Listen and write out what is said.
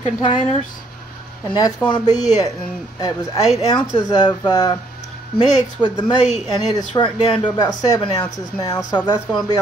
Containers, and that's going to be it. And it was 8 ounces of mix with the meat, and it is shrunk down to about 7 ounces now. So that's going to be